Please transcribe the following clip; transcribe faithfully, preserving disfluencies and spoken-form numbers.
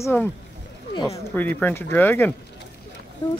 Awesome. Yeah. A three D printed dragon.